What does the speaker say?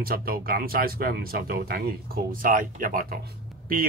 50度減 sin square 50度等於 cos 100度。B。